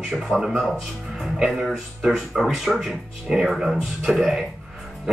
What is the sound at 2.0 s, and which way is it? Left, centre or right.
Speech, centre.